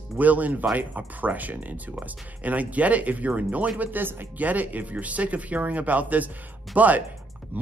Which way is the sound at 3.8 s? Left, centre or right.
Right.